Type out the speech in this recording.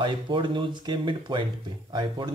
IPod news के mid point पे, iPod.